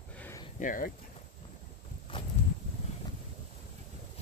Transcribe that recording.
Yeah, right.